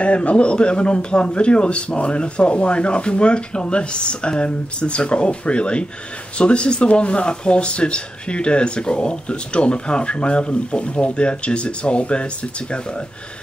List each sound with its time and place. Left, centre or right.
0.0 s speech: left